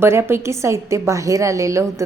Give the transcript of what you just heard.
बऱ्यापैकी साहित्य बाहेर आलेलं होतं.